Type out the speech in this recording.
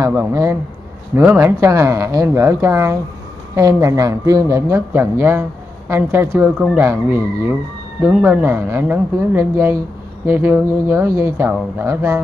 Vòng em nửa mảnh sơn hà em gửi cho ai? Em là nàng tiên đẹp nhất trần gian. Anh xa xưa cung đàn huyền diệu, đứng bên nàng anh nắng phiến lên dây, dây thương dây nhớ dây sầu thở than.